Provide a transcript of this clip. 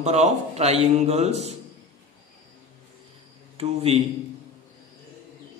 Number of triangles to be.